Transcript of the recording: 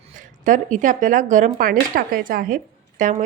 तर इथे आपल्याला गरम पाणीच टाकायचं आहे, त्यामुळे.